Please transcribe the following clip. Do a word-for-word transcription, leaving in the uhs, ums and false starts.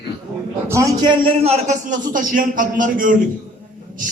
Tankerlerin arkasında su taşıyan kadınları gördük.